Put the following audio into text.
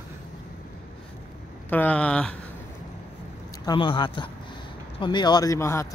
Pra Manhattan. Uma meia hora de Manhattan.